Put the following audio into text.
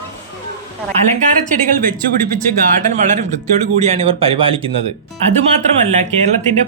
അലങ്കാര ചെടികൾ വെച്ചുപിടിപ്പിച്ച് ഗാർഡൻ വളരെ വൃത്തിയോട് കൂടിയാണ് ഇവർ പരിപാലിക്കുന്നത്. അതുമാത്രമല്ല, കേരളത്തിന്റെ